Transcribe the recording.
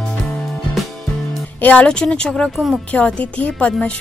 ଏହି ଆଲୋଚନା ଚକ୍ରକୁ ମୁଖ୍ୟ ଅତିଥି ପଦ୍ମଶ୍ରୀ।